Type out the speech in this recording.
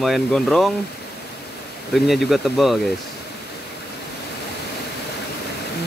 Lumayan gondrong, rimnya juga tebal guys.